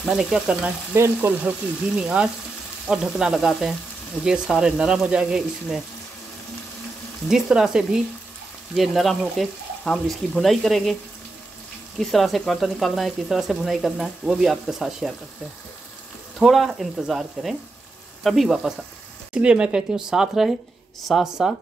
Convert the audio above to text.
मैंने क्या करना है, बिल्कुल हल्की धीमी आंच और ढकना लगाते हैं। ये सारे नरम हो जाएंगे। इसमें जिस तरह से भी ये नरम होके हम इसकी भुनाई करेंगे, किस तरह से कांटा निकालना है, किस तरह से भुनाई करना है, वो भी आपके साथ शेयर करते हैं। थोड़ा इंतज़ार करें, अभी वापस आते हैं। इसलिए मैं कहती हूँ साथ रहे, साथ साथ।